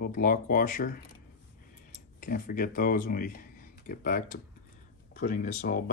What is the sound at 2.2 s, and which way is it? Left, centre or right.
Speech, left.